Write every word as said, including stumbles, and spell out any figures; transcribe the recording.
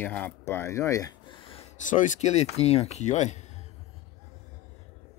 Rapaz, olha. Só o esqueletinho aqui, olha.